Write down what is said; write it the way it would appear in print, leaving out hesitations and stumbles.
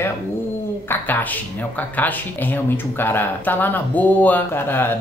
O Kakashi, né? O Kakashi é realmente um cara tá lá na boa, um cara